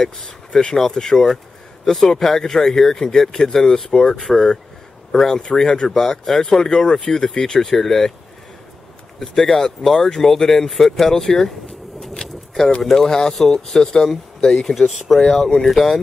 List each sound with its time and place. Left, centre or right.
0.0 s speech: centre
5.9 s speech: centre
6.4 s speech: centre
7.6 s speech: centre
9.2 s speech: centre
12.2 s keys jangling: left
12.9 s speech: centre
14.8 s speech: centre
15.3 s speech: centre